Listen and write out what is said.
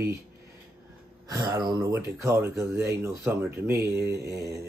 I don't know what to call it because it ain't no summer to me, and